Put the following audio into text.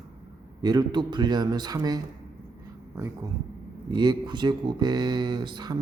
얘를 또 분리하면 3에, 아이고, 2의 9제곱에 3.